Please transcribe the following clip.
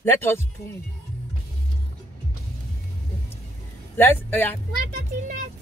Let us spoon. Let's, yeah.